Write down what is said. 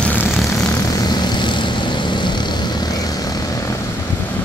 (no speech)